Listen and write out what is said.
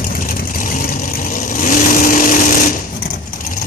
(no speech)